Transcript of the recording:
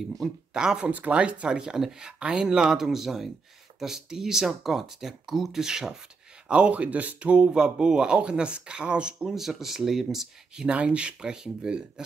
Und darf uns gleichzeitig eine Einladung sein, dass dieser Gott, der Gutes schafft, auch in das Tohuwabohu, auch in das Chaos unseres Lebens hineinsprechen will.